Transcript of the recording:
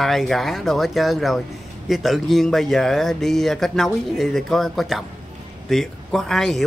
Tài gả đồ hết trơn rồi, chứ tự nhiên bây giờ đi kết nối thì có chồng thì có ai hiểu.